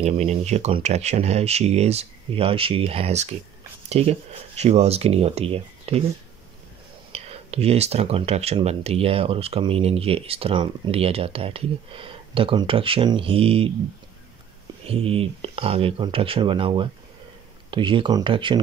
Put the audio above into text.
Meaning ये contraction है she is या she has की, ठीक है, she was की नहीं होती है, ठीक है। तो ये इस तरह कॉन्ट्रैक्शन बनती है और उसका मीनिंग ये इस तरह दिया जाता है, ठीक है। The contraction ही आगे कॉन्ट्रैक्शन बना हुआ है, तो ये कॉन्ट्रैक्शन।